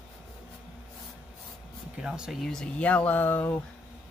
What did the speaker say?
You could also use a yellow.